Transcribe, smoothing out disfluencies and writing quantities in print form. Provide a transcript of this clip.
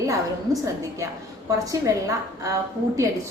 എല്ലാവരും ഒന്ന് ശ്രദ്ധിക്കുക. കുറച്ച് വെള്ള കൂട്ടിയടിച്ചു.